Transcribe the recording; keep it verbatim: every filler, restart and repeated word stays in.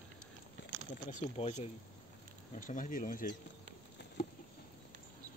Aparece o boys aí. Mostra mais de longe aí.